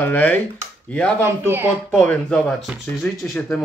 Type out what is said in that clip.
Ja wam tu podpowiem, zobaczcie, przyjrzyjcie się temu.